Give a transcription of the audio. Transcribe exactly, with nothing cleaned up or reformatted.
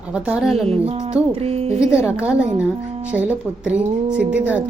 అవతారాలను ఎత్తుతూ వివిధ రకాలైన శైలపుత్రి, సిద్ధిదాత్రి.